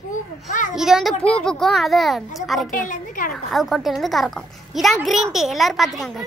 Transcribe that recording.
இது வந்து பூ பூக்கும், அதை அரைக்கும், அது கொட்டையிலேருந்து கறக்கும். இதான் க்ரீன் டீ, எல்லாரும் பார்த்துக்காங்க.